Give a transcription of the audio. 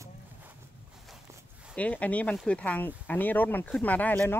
เอ๊ะ อันนี้มันคือทาง อันนี้รถมันขึ้นมาได้แล้วเนาะ